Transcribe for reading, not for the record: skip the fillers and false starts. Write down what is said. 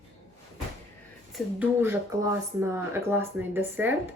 Це дуже класний десерт.